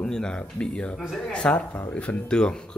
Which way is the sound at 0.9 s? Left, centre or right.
Centre.